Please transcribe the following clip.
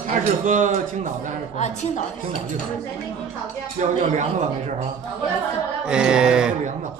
他是喝青岛的还是喝？啊，青岛。青岛就行。要凉的吧，没事啊。凉的。